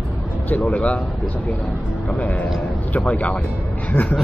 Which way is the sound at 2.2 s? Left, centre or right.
Left.